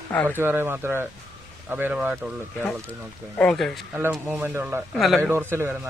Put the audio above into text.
കുറച്ച് പേരെ മാത്രമേ അവൈലബിൾ ആയിട്ടുള്ളൂ കേരളത്തിൽ നോക്കി. നല്ല മൂവ്മെന്റ് ഉള്ള, നല്ല ഡോർസിൽ വരുന്ന.